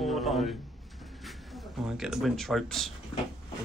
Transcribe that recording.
On. I'll get the winch ropes.